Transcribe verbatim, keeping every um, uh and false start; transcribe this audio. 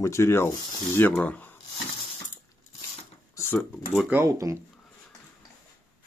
Материал зебра с блэкаутом.